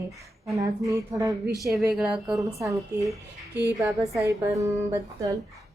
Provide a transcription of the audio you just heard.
पण आज मी थोडा विषय वेगळा करून सांगते की बाबासाहेबांबद्दल.